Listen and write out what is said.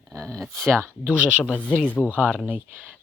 Ця дуже, щоб зріз був гарний.